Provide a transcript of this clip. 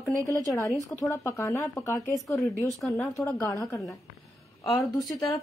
पकने के लिए चढ़ा रही हूँ। इसको थोड़ा पकाना है, पका के इसको रिड्यूस करना है और थोड़ा गाढ़ा करना है। और दूसरी तरफ।